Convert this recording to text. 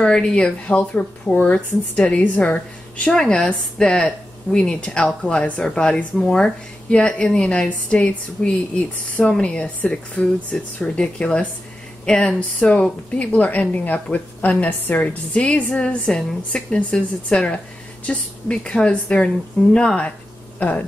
Majority of health reports and studies are showing us that we need to alkalize our bodies more. Yet in the United States, we eat so many acidic foods, it's ridiculous. And so people are ending up with unnecessary diseases and sicknesses, etc., just because they're not